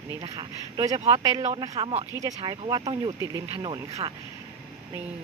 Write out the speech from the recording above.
นี้นะคะ โดยเฉพาะเต็นท์รถนะคะ เหมาะที่จะใช้เพราะว่าต้องอยู่ติดริมถนนค่ะ นี่